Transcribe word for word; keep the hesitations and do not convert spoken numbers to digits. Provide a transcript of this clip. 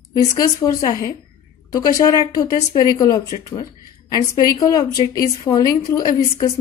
Viscous force आहे तो कशावर ऍक्ट होते? Spherical ऑब्जेक्टवर, and spherical object is falling through a viscous.